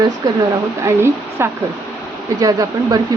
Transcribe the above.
रस करणार आहोत आणि साखर, त्याची आज आपण बर्फी.